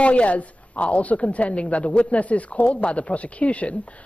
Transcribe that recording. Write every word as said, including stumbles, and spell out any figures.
Lawyers are also contending that the witnesses called by the prosecution